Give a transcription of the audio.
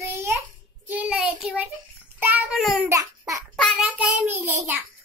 கீழே எட்டி வந்து தாகணுண்டா பறக்கவே இல்லையா.